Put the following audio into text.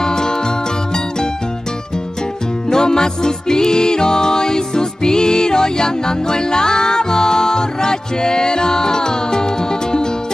No más suspiro y suspiro y andando en la borrachera.